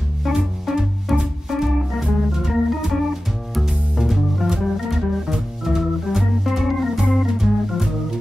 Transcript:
(no speech)